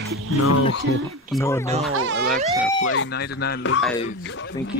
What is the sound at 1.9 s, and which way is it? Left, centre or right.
Speech, right.